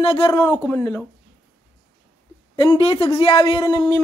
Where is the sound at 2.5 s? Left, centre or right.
Centre.